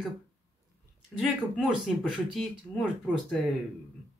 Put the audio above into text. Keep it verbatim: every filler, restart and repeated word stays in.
Джейкоб может с ним пошутить, может просто.